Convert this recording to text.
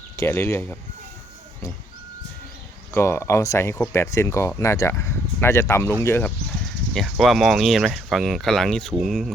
แกะเรื่อยๆครับ นี่ ก็เอาใส่ให้ครบ8เส้นก็น่าจะต่ำลงเยอะครับ เนี่ยเพราะว่ามองอย่างนี้เห็นไหมฝั่งข้างหลังนี่สูง